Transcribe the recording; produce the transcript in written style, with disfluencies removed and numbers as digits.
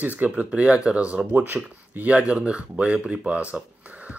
Российское предприятие, разработчик ядерных боеприпасов.